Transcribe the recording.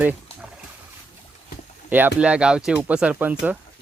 हे आपल्या गावचे उपसरपंच.